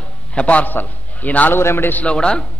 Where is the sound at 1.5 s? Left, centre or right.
Left.